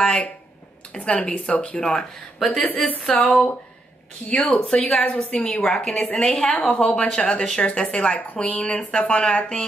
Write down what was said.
Like, it's gonna be so cute on. But this is so cute. So you guys will see me rocking this. And they have a whole bunch of other shirts that say like queen and stuff on it, I think.